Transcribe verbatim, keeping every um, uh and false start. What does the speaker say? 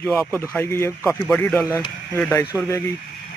जो आपको दिखाई गई है काफ़ी बड़ी डल है, ये ढाई सौ रुपये की।